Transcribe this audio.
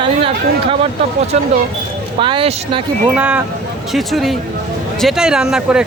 জানি না কোন খাবারটা পছন্দ, পায়েস নাকি ভুনা খিচুড়ি, যেটাই রান্না করে।